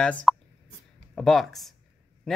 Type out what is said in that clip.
Has a box.